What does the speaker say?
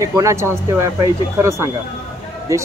हे कोणाच्या हस्ते व्हायला पाहिजे खरं सांगा.